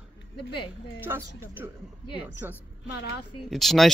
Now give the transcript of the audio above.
The bay. Just, yes. Just Marathi. It's nice.